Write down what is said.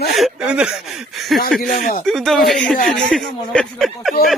তুমি তো।